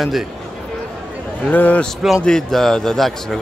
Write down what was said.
Le Splendide de Dax, le